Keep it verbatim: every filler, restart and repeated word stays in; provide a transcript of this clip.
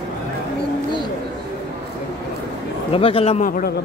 لبيك اللهم.